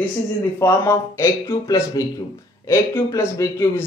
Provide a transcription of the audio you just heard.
This is in the form of a cube plus b cube. A cube plus b cube is